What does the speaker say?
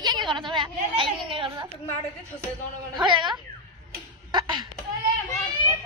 के गर्छ?